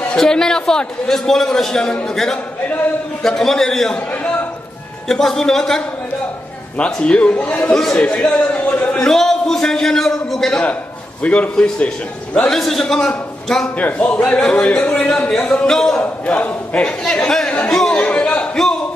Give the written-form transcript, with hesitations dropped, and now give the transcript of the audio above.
Chairman of what? This ball Russia, man. Get up. The common area. Your passport never cut? Not to you. Police station. No full sanction, you get up. Yeah. We go to police station. Police station, come on. John. Here. Who are you? No. Yeah. Hey. Hey, you.